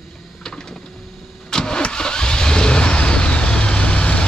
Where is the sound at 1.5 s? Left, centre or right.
Centre.